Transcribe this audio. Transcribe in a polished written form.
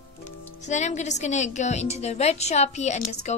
So then I'm just going to go into the red Sharpie and just go